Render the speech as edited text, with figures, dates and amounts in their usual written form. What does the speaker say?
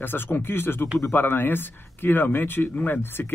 Essas conquistas do Clube Paranaense, que realmente não é sequer